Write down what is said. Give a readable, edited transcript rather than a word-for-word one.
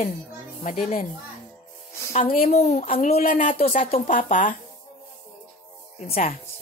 Madeline. Ang lola nato sa atong papa, kinsa?